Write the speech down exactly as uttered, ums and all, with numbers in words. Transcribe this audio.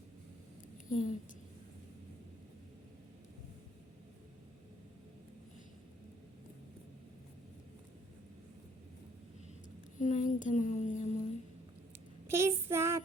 Evet. Hemen tamamlama. Pizza.